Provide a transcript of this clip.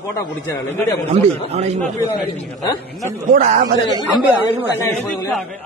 Photo பிடிச்சேன், video. அம்பி அவனை போடா அம்பி.